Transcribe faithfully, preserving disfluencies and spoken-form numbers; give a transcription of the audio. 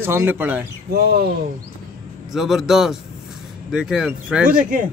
सामने पड़ा है। ज़बरदस्त। देखें फ्रेंड्स।